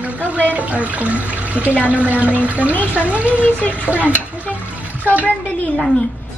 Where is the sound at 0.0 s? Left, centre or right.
Right.